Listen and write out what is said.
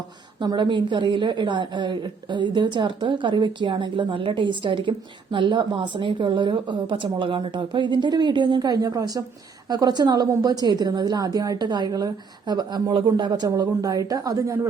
നമ്മുടെ മീൻ കറിയിൽ ഇത് ചേർത്ത് കറി വെക്കുകയാണെങ്കിൽ നല്ല ടേസ്റ്റ് ആയിരിക്കും. നല്ല വാസനയൊക്കെ ഉള്ളൊരു പച്ചമുളകാണ് കേട്ടോ. അപ്പോൾ ഇതിന്റെ ഒരു വീഡിയോ ഞാൻ കഴിഞ്ഞ പ്രാവശ്യം കുറച്ച് നാൾ മുമ്പ് ചെയ്തിരുന്നു. അതിൽ ആദ്യമായിട്ട് കായ്കൾ പച്ചമുളകുണ്ടായിട്ട് അത് ഞാൻ